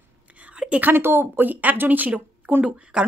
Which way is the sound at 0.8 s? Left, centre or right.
Right.